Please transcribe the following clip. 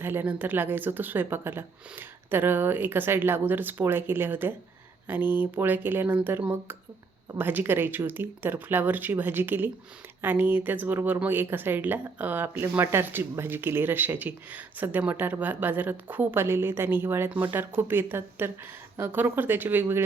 झाल्यानंतर लागायचं होतं स्वयंपाकाला. तर एका साईडला अगोदरच पोळ्या केल्या होत्या आणि पोळ्या केल्यानंतर मग भाजी करायची होती, तर फ्लावरची भाजी केली आणि त्याचबरोबर मग एका साईडला आपल्या मटारची भाजी केली, रश्श्याची. सध्या मटार बाजारात खूप आलेले आहेत आणि हिवाळ्यात मटार खूप येतात, तर खरोखर त्याचे वेगवेगळे.